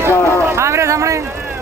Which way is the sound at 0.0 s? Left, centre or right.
Right.